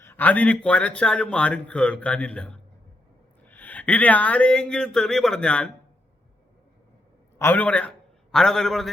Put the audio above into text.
അതിനി കൊരച്ചാലും ആരും കേൾക്കാനില്ല. ഇനി ആരെങ്കിലും തെറി പറഞ്ഞാൽ അവർ പറയാ, ആരാ തെറി പറഞ്ഞേ?